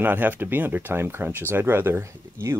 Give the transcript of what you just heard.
Not have to be under time crunches. I'd rather you